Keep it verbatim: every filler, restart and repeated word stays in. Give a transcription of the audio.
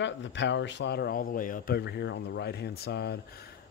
Got the power slider all the way up over here on the right hand side.